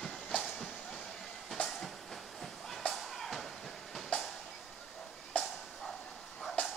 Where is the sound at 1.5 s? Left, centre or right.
Centre.